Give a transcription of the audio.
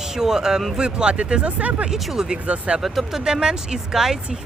Що ви платите за себе і чоловік за себе. Тобто der Mensch ist geizig.